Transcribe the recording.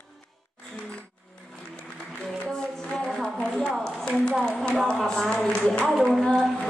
各位亲爱的好朋友，现在看到爸爸以及艾如呢。